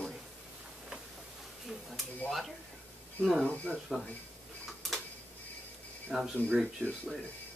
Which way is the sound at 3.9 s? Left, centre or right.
Centre.